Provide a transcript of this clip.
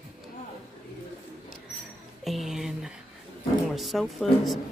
And more sofas.